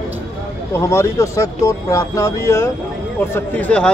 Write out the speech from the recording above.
तो हमारी तो सख्त और प्रार्थना भी है और सख्ती से।